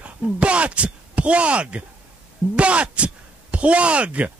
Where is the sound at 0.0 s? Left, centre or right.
Right.